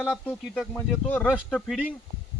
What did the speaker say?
तो कीटक म्हणजे तो रस्ट फिडिंग.